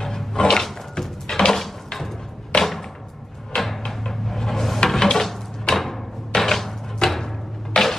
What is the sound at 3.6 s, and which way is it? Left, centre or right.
Cupboard open or close, centre.